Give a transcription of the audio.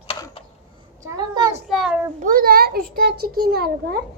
Arkadaşlar, bu da üstü açık yine araba.